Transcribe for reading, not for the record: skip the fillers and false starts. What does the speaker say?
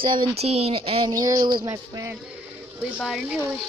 17, and here with my friend. We bought a new.